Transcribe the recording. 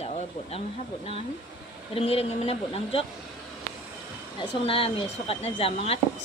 Da·o bon·angaha, bon·angaha. Ringe ringemina bon·angjok. Na·songna mesokatna jamanga.